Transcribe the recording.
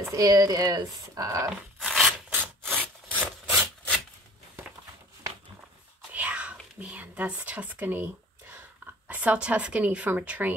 It is, yeah, man, that's Tuscany. I saw Tuscany from a train.